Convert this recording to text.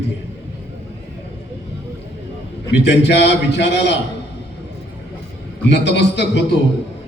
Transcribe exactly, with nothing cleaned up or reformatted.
मी त्यांच्या विचाराला नतमस्तक होतो.